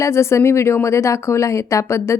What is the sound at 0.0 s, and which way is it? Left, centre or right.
A woman's voice, left.